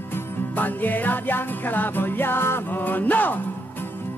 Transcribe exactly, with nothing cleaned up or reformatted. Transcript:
Bandiera bianca la vogliamo, no!